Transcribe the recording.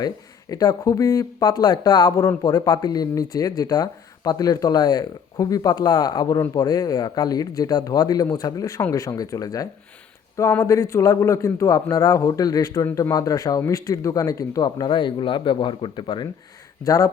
এটা খুবই পাতলা একটা আবরণ পড়ে পাতিলের নিচে, যেটা পাতিলের তলায় খুবই পাতলা আবরণ পড়ে কালির, যেটা ধোয়া দিলে মোছা দিলে সঙ্গে সঙ্গে চলে যায়। তো আমাদের এই চুলাগুলো কিন্তু আপনারা হোটেল, রেস্টুরেন্টে, মাদ্রাসা ও মিষ্টির দোকানে কিন্তু আপনারা এগুলা ব্যবহার করতে পারেন। যারা।